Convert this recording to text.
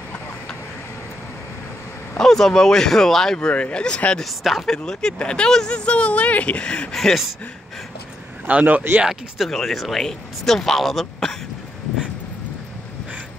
I was on my way to the library. I just had to stop and look at that. That was just so hilarious. I don't know. Yeah, I can still go this way. Still follow them.